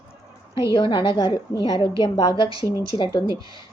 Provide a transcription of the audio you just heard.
అయ్యో నాన్నగారు, మీ ఆరోగ్యం బాగా క్షీణించినట్టుంది.